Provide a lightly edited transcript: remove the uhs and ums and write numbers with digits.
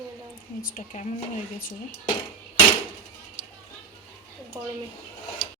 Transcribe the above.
নিচটা কেমন হয়ে গেছে গরমে।